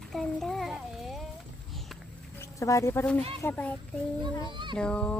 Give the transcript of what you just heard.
กันเด้อ สบายดีปะลุงนี่ สบายดี โด